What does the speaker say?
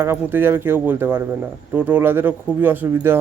চাকা পুঁতে যাবে কেউ বলতে পারবে না। টোটোওয়ালাদেরও খুবই অসুবিধা।